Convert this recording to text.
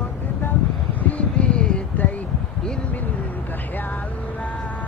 بنفسي بيتي إن منك يا الله.